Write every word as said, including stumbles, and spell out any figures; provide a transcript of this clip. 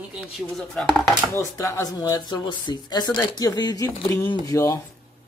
Que a gente usa pra mostrar as moedas pra vocês. Essa daqui veio de brinde, ó.